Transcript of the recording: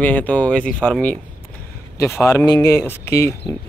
हैं तो ऐसी फार्मिंग जो फार्मिंग है उसकी।